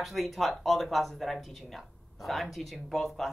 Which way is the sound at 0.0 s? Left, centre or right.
Centre.